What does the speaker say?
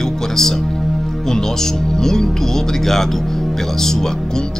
Coração. O nosso muito obrigado pela sua contribuição.